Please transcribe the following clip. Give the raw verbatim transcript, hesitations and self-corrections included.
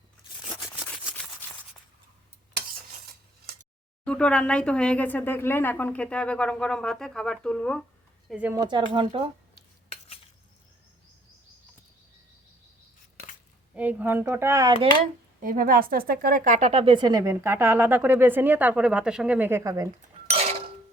দুটো রান্নাই তো হয়ে গেছে দেখলেন। এখন খেতে হবে গরম গরম ভাতে, খাবার তুলবো। এই যে মোচার ঘন্ট, এই ঘন্টটা আগে এইভাবে আস্তে আস্তে করে কাঁটাটা বেছে নেবেন, কাঁটা আলাদা করে বেছে নিয়ে তারপরে ভাতের সঙ্গে মেখে খাবেন।